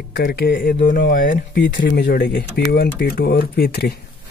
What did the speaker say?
करके ये दोनों वायर P3 में जोड़ेंगे, P1, P2 और P3।